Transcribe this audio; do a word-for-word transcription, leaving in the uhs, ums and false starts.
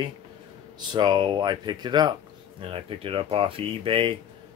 So I picked it up, and I picked it up off eBay.